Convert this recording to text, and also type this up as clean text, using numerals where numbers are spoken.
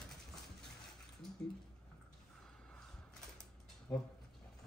Okay. Up.